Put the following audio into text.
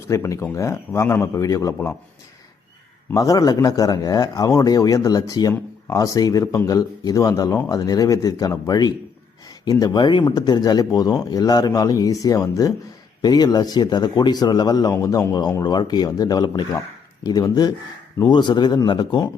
Subscribe பண்ணிக்கோங்க. வாங்க நம்ம இப்போ வீடியோக்குள்ளே போகலாம். மகர லக்னக்காரங்க அவங்களுடைய உயர்ந்த லட்சியம், ஆசை, விருப்பங்கள் எதுவாக இருந்தாலும் அதை நிறைவேற்றுறதுக்கான வழி, இந்த வழி மட்டும் தெரிஞ்சாலே போதும். எல்லாருமாலும் ஈஸியாக வந்து பெரிய லட்சியத்தை, அதை கோடீஸ்வரர் லெவலில் அவங்க வந்து அவங்களோட வாழ்க்கையை வந்து டெவலப் பண்ணிக்கலாம். இது வந்து 100% நடக்கும்.